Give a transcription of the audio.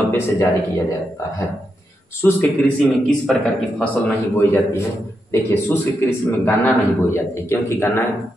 से जारी किया जाता है। शुष्क कृषि में किस प्रकार की फसल नहीं बोई जाती है? देखिए शुष्क कृषि में गन्ना नहीं बोई जाती है, क्योंकि गन्ना